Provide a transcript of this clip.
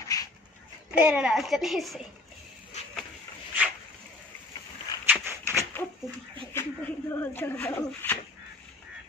پیرے نال چلیسی۔